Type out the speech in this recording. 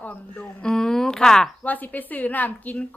อ้อมดง อืมค่ะ ว่าสิไปซื้อน้ำกิน